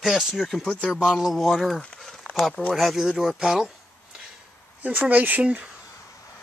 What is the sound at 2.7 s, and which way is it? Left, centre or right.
Speech, centre.